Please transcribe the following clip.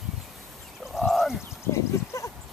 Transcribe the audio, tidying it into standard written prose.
Come on.